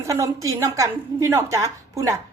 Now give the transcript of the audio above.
ขนมจีนนำกันพี่น้องจ๋าพูดน่ะ